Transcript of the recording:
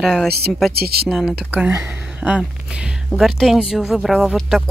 Нравилась, симпатичная она такая. Гортензию выбрала вот такую.